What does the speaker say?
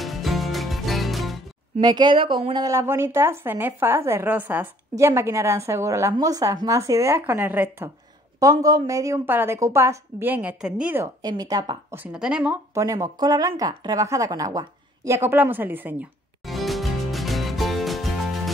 Me quedo con una de las bonitas cenefas de rosas. Ya maquinarán seguro las musas más ideas con el resto. Pongo medium para decoupage bien extendido en mi tapa, o si no tenemos, ponemos cola blanca rebajada con agua y acoplamos el diseño.